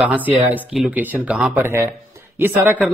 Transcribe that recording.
कहाँ से आया, इसकी लोकेशन कहाँ पर है, ये सारा करना।